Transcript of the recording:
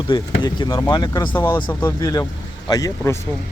Люди, які нормально користувалися автомобілем, а є просто.